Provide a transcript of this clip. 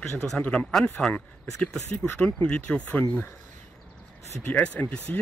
Interessant. Und am Anfang, es gibt das 7-Stunden-Video von CBS, NBC.